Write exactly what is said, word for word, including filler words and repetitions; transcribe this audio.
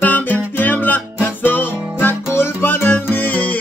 También tiembla, eso la culpa no es mía.